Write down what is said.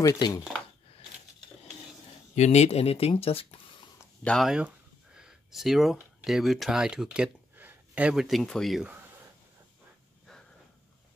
Everything. You need anything, just dial 0. They will try to get everything for you.